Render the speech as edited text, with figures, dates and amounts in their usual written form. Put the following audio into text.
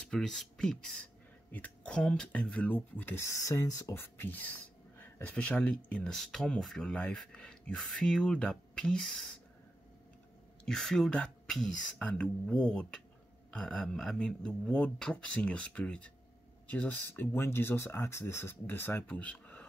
Spirit speaks, it comes enveloped with a sense of peace. Especially in the storm of your life, you feel that peace, and the word, the word drops in your spirit. When Jesus asked the disciples,